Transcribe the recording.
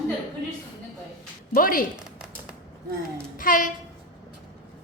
대로 그릴 수 있는 거예요. 머리, 네. 팔.